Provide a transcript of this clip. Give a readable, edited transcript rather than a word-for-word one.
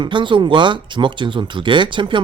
현손과 주먹진손 2개, 챔피언.